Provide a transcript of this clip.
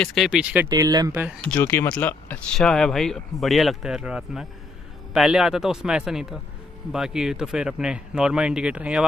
इसका पीछे का टेल लैंप है जो कि मतलब अच्छा है भाई, बढ़िया लगता है रात में। पहले आता था उसमें ऐसा नहीं था। बाकी तो फिर अपने नॉर्मल इंडिकेटर हैं। अब।